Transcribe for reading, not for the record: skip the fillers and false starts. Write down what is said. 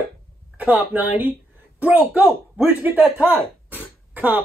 Comp 90. Bro, go! Where'd you get that tie? Comp.